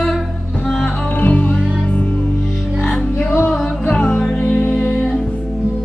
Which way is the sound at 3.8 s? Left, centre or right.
Left.